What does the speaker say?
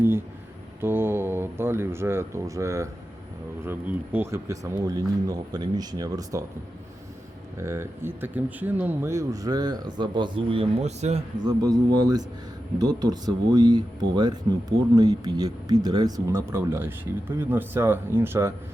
То далі вже будуть похибки самого лінійного переміщення верстату. І таким чином ми вже забазувались до торцевої поверхні упорної під рельсову направляючу. Відповідно, вся інша.